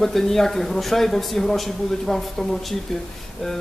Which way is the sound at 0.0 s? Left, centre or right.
Centre.